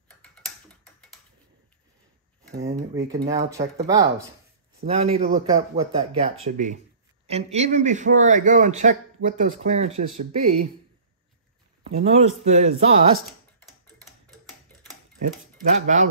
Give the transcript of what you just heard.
And we can now check the valves. So now I need to look up what that gap should be. And even before I go and check what those clearances should be, you'll notice the exhaust, that valve